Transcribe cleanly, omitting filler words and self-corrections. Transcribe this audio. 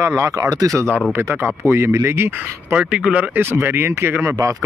15,38,000 रुपये तक आपको ये मिलेगी। पर्टिकुलर इस वेरिएंट की अगर मैं बात